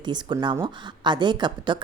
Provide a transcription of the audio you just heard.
తీసుకున్నామో అదే కప్పుతో.